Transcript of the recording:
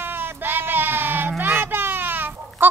Bebe, bebe.